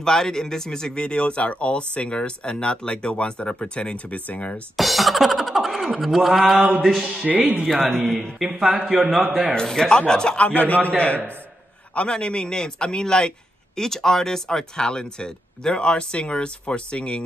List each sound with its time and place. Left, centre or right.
0.0 s speech: centre; by 4.6 s left
4.7 s a man's voice: centre
7.2 s speech: right
7.6 s speech: centre
8.5 s a man's voice: centre
9.5 s speech: centre